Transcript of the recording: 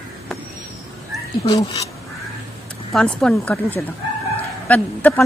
ఇప్పుడు పనసపండు కటింగ్ చేద్దాం. పెద్ద.